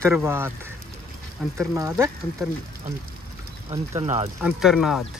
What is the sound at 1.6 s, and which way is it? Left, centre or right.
Speech, centre.